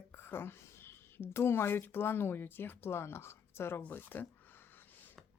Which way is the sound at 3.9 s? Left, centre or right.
Left.